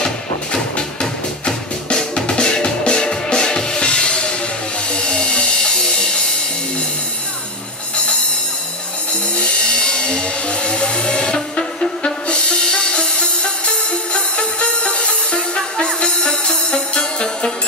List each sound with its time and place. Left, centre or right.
1.4 s music: left
9.4 s music: left